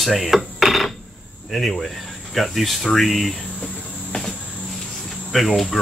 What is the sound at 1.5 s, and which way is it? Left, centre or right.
Speech, centre.